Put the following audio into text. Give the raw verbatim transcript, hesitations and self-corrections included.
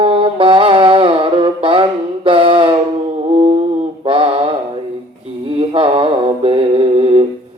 তোমার বান্দার উপায় কি হবে?